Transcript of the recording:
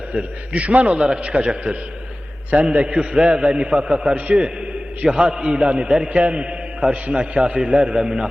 Düşman olarak çıkacaktır. Sen de küfre ve nifaka karşı cihat ilan ederken karşına kafirler ve münafıklar.